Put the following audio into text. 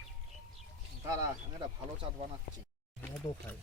দাঁড়া, আমি একটা ভালো চাট বানাচ্ছি। মদও খাই।